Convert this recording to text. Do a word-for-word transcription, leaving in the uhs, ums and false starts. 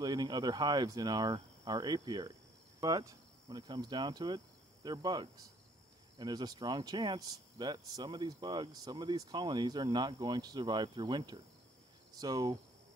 Other hives in our, our apiary. But when it comes down to it, they're bugs. And there's a strong chance that some of these bugs, some of these colonies are not going to survive through winter. So